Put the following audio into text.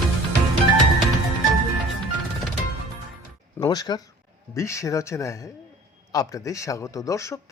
নমস্কার, বিশ্বের রচনায় আপনাদের স্বাগত। দর্শক,